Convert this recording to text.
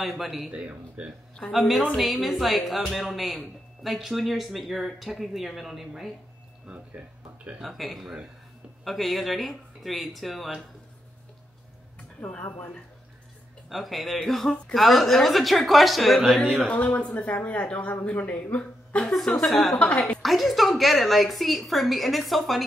Bunny. Damn, okay. A middle name is like a middle name. Like Junior's, you're technically your middle name, right? Okay. Okay. Okay. I'm ready. Okay, you guys ready? 3, 2, 1. I don't have one. Okay, there you go. It was a trick question. We're literally the only ones in the family that don't have a middle name. That's so sad. Why? I just don't get it. Like, see, for me, and it's so funny.